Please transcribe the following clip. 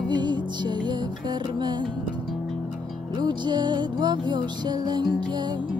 Sieje ferment, ludzie dławią się lękiem.